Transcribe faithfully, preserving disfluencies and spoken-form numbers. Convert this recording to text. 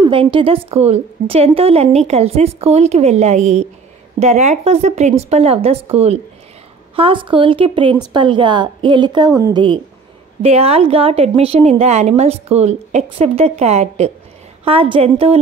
Went to the school. జంతువులన్నీ కలిసి స్కూల్కి వెళ్ళాయి. The rat was the principal of the school. ఆ స్కూల్కి ప్రిన్సిపల్గా ఎలుక ఉంది. They all got admission in the animal school except the cat. ఆ జంతువులు.